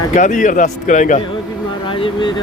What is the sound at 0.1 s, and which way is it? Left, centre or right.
A man's voice, left.